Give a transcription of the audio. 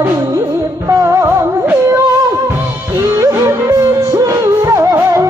梦乡，一日。